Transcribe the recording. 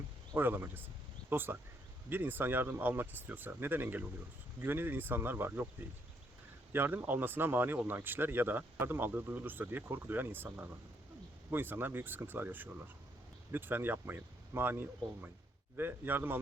Oyalamacası. Dostlar, bir insan yardım almak istiyorsa neden engel oluyoruz? Güvenilir insanlar var, yok değil. Yardım almasına mani olunan kişiler ya da yardım aldığı duyulursa diye korku duyan insanlar var. Bu insanlar büyük sıkıntılar yaşıyorlar. Lütfen yapmayın, mani olmayın. Ve yardım almak